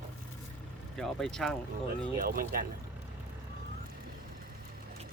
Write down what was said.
เดี๋ยวเอาไปชั่งตัวนี้ เขียวเหมือนกัน